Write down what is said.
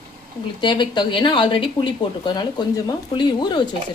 உங்களுக்கு தேவைக்கு தகுந்த, ஏன்னா ஆல்ரெடி புளி போட்டிருக்கோம், அதனால கொஞ்சமாக புளி ஊற வச்சு.